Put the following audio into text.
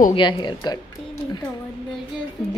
हो गया hair cut.